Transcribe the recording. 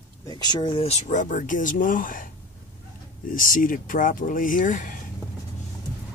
Make sure this rubber gizmo is seated properly here.